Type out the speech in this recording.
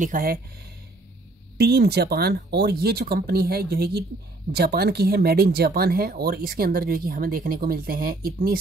लिखा है team Japan, और ये जो कंपनी है जो है कि जापान की है, मेड इन जापान है। और इसके अंदर जो है कि हमें देखने को मिलते हैं इतनी।